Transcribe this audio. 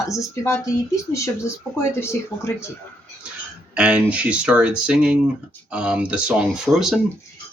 Заспівати їй пісню, щоб заспокоїти всіх в укритті. And she started singing the song Frozen.